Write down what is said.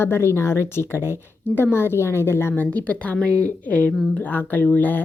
கபரினா இறைச்சி கடை, இந்த மாதிரியான இதெல்லாம் வந்து இப்போ தமிழ் ஆட்கள் உள்ள.